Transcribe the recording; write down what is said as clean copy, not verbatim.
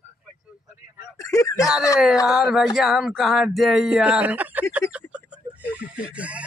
अरे यार भैया, हम कहाँ दे यार।